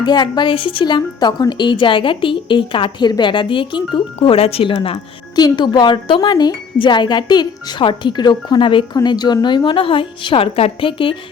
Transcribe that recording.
আগে একবার এসেছিলাম, তখন এই জায়গাটি এই কাঠের বেড়া দিয়ে কিন্তু ঘোরা ছিল না, কিন্তু বর্তমানে জায়গাটির সঠিক রক্ষণাবেক্ষণের জন্যই মনে হয় সরকার থেকে।